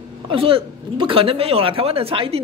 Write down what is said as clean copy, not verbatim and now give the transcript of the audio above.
他说不可能没有了，台湾的茶一定。